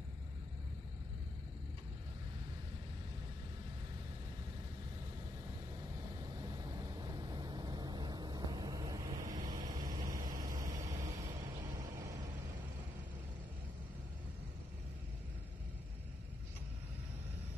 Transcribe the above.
(no speech)